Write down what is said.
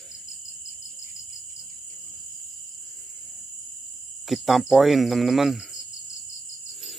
Kita poin teman-teman.